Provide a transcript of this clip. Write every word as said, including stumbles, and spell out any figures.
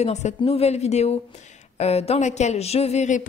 Dans cette nouvelle vidéo euh, dans laquelle je vais répondre.